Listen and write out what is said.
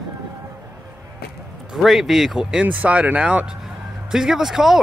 Great vehicle inside and out. Please give us a call.